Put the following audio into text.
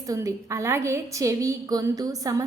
అలాగే చెవి, గొంతు సమస్య.